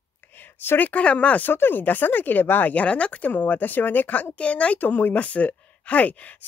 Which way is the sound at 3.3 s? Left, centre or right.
Left.